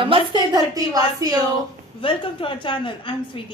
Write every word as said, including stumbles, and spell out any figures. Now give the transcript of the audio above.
नमस्ते धरती वासियों, welcome to our channel. I am Sweety.